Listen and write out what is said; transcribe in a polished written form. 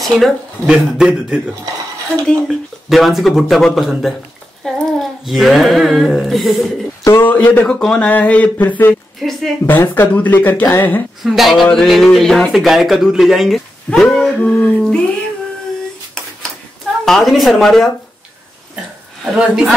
छीनो। दे दे दो दे दो। देवांशी को भुट्टा बहुत पसंद है। Yes. तो ये देखो कौन आया है, ये फिर से भैंस का दूध लेकर के आए हैं और यहाँ से गाय का दूध ले जाएंगे। देवू आज नहीं शर्मा रहे आप? रोज नहीं।